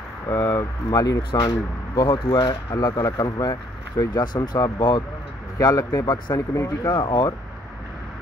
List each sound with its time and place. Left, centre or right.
0.3 s speech: left
1.3 s speech: left
2.7 s speech: left
5.6 s speech: left
6.3 s speech: left
6.9 s speech: left